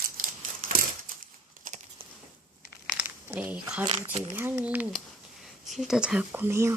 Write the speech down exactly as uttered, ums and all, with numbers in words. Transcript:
네, 가루진 향이 진짜 달콤해요.